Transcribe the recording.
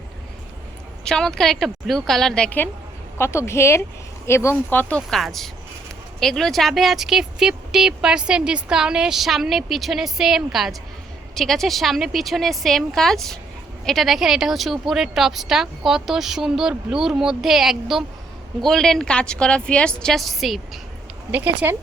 চমৎকার একটা blue colour দেখেন, কত ঘের এবং কত কাজ। এগুলো যাবে আজকে 50% ডিসকাউন্টে। সামনে পিছনে সেম কাজ, ঠিক আছে? সামনে পিছনে সেম কাজ। এটা দেখেন, এটা হচ্ছে উপরের টপসটা, কত সুন্দর ব্লুর মধ্যে একদম গোল্ডেন কাজ করা। Viewers, just see, দেখেছেন?